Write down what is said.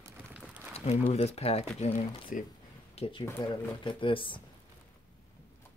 Let me move this packaging and see if get you a better look at this.